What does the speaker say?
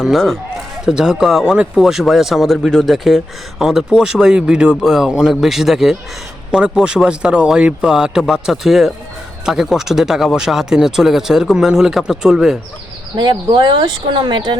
না তো যাই হোক, অনেক প্রবাসী ভাই আছে আমাদের ভিডিও দেখে, আমাদের প্রবাসী ভাই ভিডিও অনেক বেশি দেখে। অনেক প্রবাসী ভাই আছে তারা ওয়াইফ একটা বাচ্চা থুয়ে তাকে কষ্ট দিয়ে টাকা পয়সা হাতে নিয়ে চলে গেছে। এরকম ম্যান হলে কি আপনার চলবে? ভাইয়া বয়স কোনো ম্যাটার।